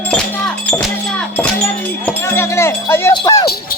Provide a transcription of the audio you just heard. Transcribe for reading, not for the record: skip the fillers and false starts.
Ayyappa.